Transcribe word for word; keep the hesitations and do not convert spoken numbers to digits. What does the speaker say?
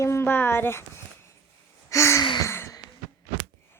Bari.